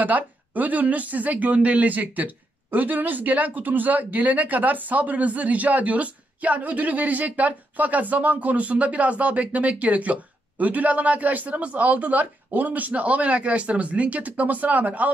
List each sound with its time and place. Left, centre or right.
0.0 s speech: right